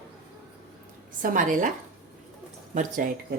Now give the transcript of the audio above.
સમારેલા મરચાં એડ કરી.